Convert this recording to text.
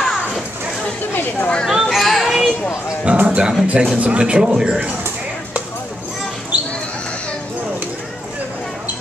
Diamond taking some control here.